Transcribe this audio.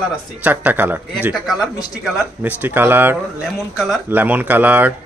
আছে, চারটা কালার। জি, একটা কালার মিষ্টি কালার, মিষ্টি colour, lemon colour, lemon colour.